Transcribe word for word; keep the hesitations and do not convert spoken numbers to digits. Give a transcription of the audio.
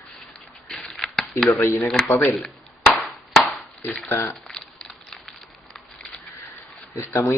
Y lo rellené con papel. Está, está muy